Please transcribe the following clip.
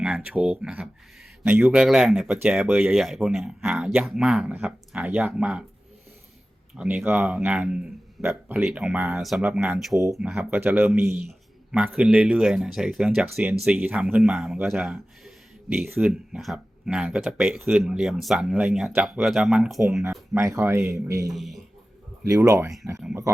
งานโช้คนะครับ ในยุคแรกๆเนี่ยประแจเบอร์ใหญ่ๆ พวกเนี้ยหายากมากนะครับ หายากมาก อันนี้ก็งานแบบผลิตออกมาสำหรับงานโช้คนะครับ ก็จะเริ่มมีมากขึ้นเรื่อยๆนะใช้เครื่องจักร CNC ทำขึ้นมามันก็จะ ดีขึ้นนะครับ งานก็จะเป๊ะขึ้นเหลี่ยมสันอะไรเงี้ย จับก็จะมั่นคงนะไม่ค่อยมี ริ้วรอยนะเมื่อก่อน